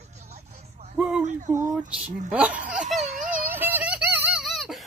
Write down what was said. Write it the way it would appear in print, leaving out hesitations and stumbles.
What are we watching?